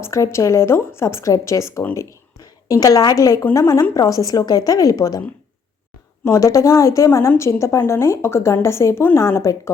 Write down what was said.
Subscribe చేయలేదో subscribe చేసుకోండి. ఇంకా లాగ్ లేకుండా మనం ప్రాసెస్లోకి అయితే వెళ్ళిపోదాం. మొదటగా అయితే మనం చింతపండుని ఒక గంట సేపు నానబెట్టుకోవాలి.